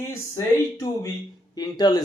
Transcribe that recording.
Said to be intelligent.